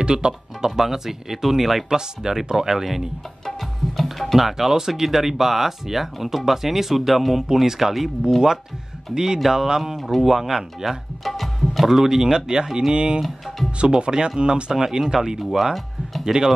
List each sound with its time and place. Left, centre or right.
0.0 s music: centre
0.7 s speech: centre
3.4 s tabla: centre
4.4 s speech: centre
9.1 s speech: centre
9.9 s speech: centre
11.9 s speech: centre
16.3 s speech: centre